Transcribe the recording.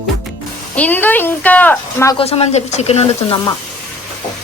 ఇందు ఇంకా మా కోసం అని చెప్పి చికెన్ వండుతుందమ్మ.